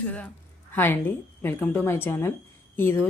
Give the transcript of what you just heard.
Hi అండి, welcome to my channel. ఈరోజు.